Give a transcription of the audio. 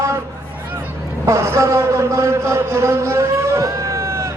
Bhaskarrao जमदाडेंचा Chiranjeev.